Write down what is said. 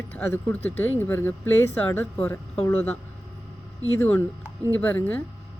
அது கொடுத்துட்டு இங்கே பாருங்கள், ப்ளேஸ் ஆர்டர் போகிறேன், அவ்வளோதான். இது ஒன்று. இங்கே பாருங்கள்.